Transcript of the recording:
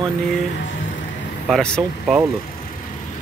Para São Paulo.